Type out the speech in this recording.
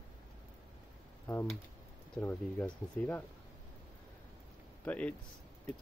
I don't know whether you guys can see that, but it's